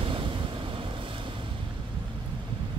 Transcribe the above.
(no speech)